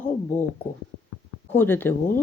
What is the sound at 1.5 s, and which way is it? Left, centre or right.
Speech, centre.